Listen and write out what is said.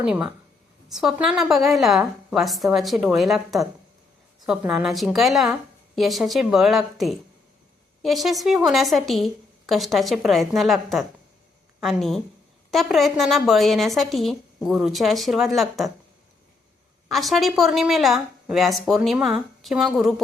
पौर्णिमा. स्वप्नांना बघायला वास्तवाचे डोळे लागतात. स्वप्नांना जिंकायला यशाचे बळ लागते. यशस्वी होण्यासाठी कष्टाचे प्रयत्न लागतात आणि त्या प्रयत्नांना बळ येण्यासाठी गुरुचे आशीर्वाद लागतात. आषाढी पौर्णिमेला व्यास पौर्णिमा किंवा गुरु.